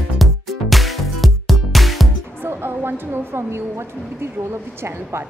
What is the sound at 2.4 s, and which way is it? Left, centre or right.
Speech, right.